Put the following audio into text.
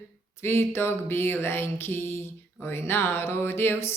Цвіток біленький, ой, народився.